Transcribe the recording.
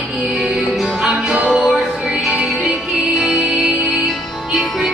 You, I'm yours for you to keep. You.